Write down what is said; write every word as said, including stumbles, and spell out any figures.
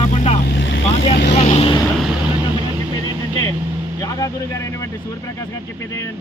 కాకుండా పాదయాత్ర వల్ల సూర్యప్రకాష్ గారు చెప్పేది ఏంటంటే, యోగా గురువు గారు అయినటువంటి సూర్యప్రకాష్ గారు చెప్పేది ఏంటంటే.